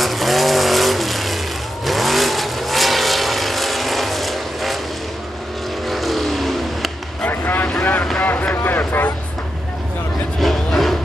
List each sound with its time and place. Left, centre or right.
0.0 s vehicle: centre
5.9 s vehicle: centre
7.2 s vehicle: left
10.4 s a sound: centre